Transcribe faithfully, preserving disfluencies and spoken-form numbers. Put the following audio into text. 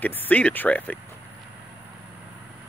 Can see the traffic.